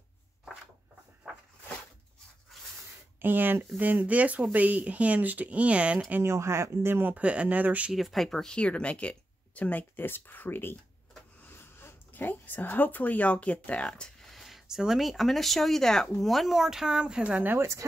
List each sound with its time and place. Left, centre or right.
3.2 s speech: right
6.2 s speech: right
6.9 s speech: right
7.2 s speech: right
7.9 s speech: centre
8.5 s speech: left
9.6 s speech: left; by 14.1 s centre
14.2 s a sound: centre
14.7 s speech: centre
17.6 s speech: right